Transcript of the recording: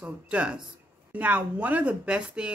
does. Now, one of the best things